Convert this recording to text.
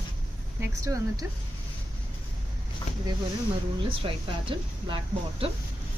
Next വന്നിട്ട് ഇതേപോലെ മെറൂണിൽ stripe pattern, black bottom.